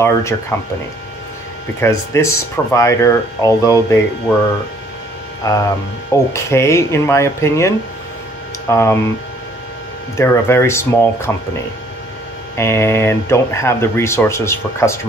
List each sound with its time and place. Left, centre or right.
0.0 s speech: centre
1.8 s speech: centre
10.1 s speech: centre
12.5 s speech: centre